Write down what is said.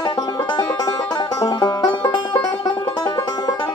(no speech)